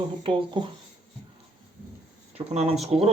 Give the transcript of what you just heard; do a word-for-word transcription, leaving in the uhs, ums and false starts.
Заготовку. Щоб вона нам сковородку.